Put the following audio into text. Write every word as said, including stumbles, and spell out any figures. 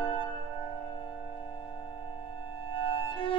(no speech)